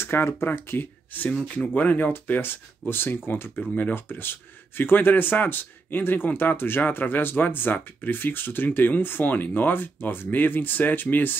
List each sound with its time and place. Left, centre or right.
0.0 s speech: left